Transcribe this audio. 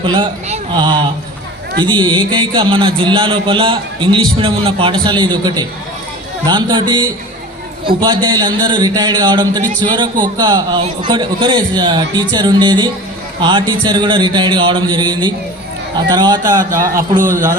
లోపల ఇది ఏకైక మన జిల్లా లోపల ఇంగ్లీష్ మీడియం ఉన్న పాఠశాల ఇది ఒకటే. దాంతో ఉపాధ్యాయులందరూ రిటైర్డ్ కావడంతో చివరకు ఒకరే టీచర్ ఉండేది. ఆ టీచర్ కూడా రిటైర్డ్ కావడం జరిగింది. ఆ తర్వాత అప్పుడు దాదాపు.